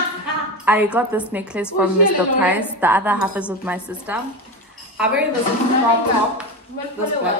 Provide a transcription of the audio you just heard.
I got this necklace from Mr. Price. The other half is with my sister. I'm wearing this crop top, this black.